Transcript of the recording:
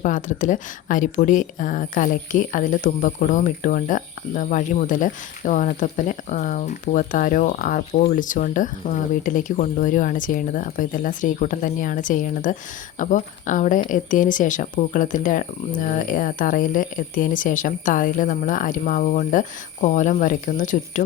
പാത്രത്തിൽ അരിപ്പൊടി കലക്കി അതിൽ തുമ്പക്കുടവും ഇട്ടുകൊണ്ട് വഴി മുതൽ ഓണത്തപ്പന് പൂവത്താരോ ആർപ്പോ വിളിച്ചുകൊണ്ട് വീട്ടിലേക്ക് കൊണ്ടുവരികയാണ് ചെയ്യുന്നത്. അപ്പോൾ ഇതെല്ലാം ശ്രീകുട്ടൻ തന്നെയാണ് ചെയ്യണത്. അപ്പോൾ അവിടെ എത്തിയതിന് ശേഷം പൂക്കളത്തിന്റെ തറയിൽ എത്തിയതിന് ശേഷം തറയിൽ നമ്മൾ അരിമാവ് കൊണ്ട് കോലം വരയ്ക്കുന്നു. ചുറ്റും.